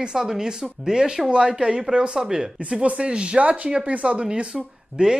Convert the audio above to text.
Pensado nisso, deixa um like aí para eu saber. E se você já tinha pensado nisso, deixa